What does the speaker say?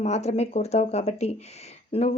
మాత్రమే కోరుతావు కాబట్టి నువ్వు.